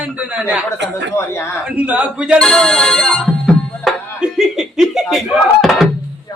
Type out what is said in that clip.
நானு. கூட சந்தோஷமா வரியா? நான் குஜாலமா.